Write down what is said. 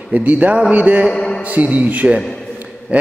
E di Davide si dice: